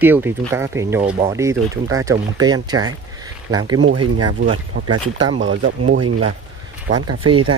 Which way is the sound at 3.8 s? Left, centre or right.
Right.